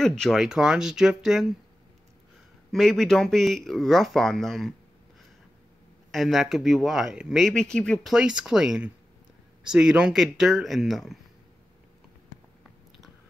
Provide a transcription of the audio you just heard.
Your Joy-Cons drifting? Maybe don't be rough on them. And that could be why. Maybe keep your place clean so you don't get dirt in them.